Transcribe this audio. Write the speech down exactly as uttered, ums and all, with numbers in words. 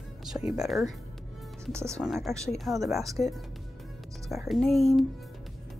I'll show you better since this one actually out of the basket. So it's got her name.